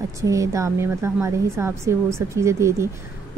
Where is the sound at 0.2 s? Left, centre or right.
Centre.